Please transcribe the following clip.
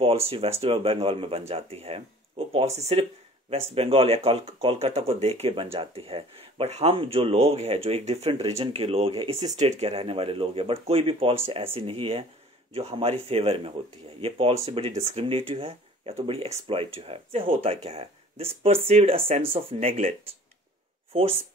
Policy waste Bengal में बन जाती है, वो पॉलिसी सिर्फ वेस्ट बंगाल या कोलकाता को देख के बन जाती है। बट हम जो लोग हैं, जो एक डिफरेंट रीजन के लोग हैं, इसी स्टेट के रहने वाले लोग हैं, बट कोई भी पॉलिसी ऐसी नहीं है जो हमारी फेवर में होती है। ये पॉलिसी बड़ी डिस्क्रिमिनेटिव है या तो बड़ी एक्सप्लॉइटिव है। इससे होता क्या है, this perceived a sense of neglect force।